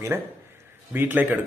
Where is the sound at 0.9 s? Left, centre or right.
Right.